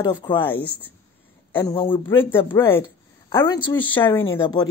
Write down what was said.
Of Christ? And when we break the bread, aren't we sharing in the body?